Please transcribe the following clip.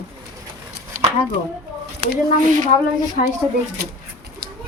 হ্যাঁ গো, ওই জন্য আমি ভাবলাম যে সাইজটা দেখবো।